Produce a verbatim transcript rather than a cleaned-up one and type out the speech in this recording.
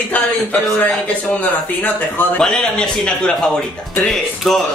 Tal, en qué hora, en qué segundo nací, no te jodes. ¿Cuál era mi asignatura favorita? tres, dos,